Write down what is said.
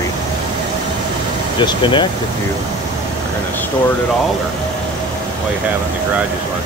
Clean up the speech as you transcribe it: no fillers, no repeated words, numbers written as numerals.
Disconnect if you are going to store it at all, or while you have it in the garage, you just want to.